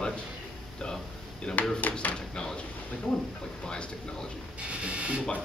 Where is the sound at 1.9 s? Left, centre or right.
Left.